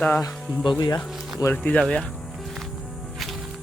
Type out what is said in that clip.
आता बघूया, वरती जाऊया.